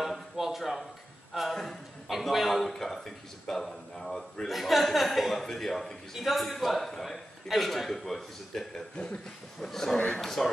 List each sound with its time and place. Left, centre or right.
0.0 s a sound: centre
0.6 s a man's voice: centre
8.9 s speech: left
9.6 s speech: centre
9.9 s speech: left
10.2 s speech: centre